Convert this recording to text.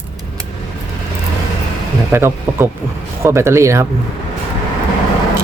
ไปก็ประกบขั้วแบตเตอรี่นะครับ